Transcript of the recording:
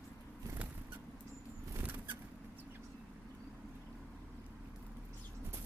(no speech)